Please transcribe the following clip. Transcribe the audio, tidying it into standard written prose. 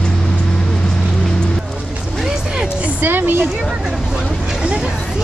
What is it? Sammy. Have you ever heard of I never.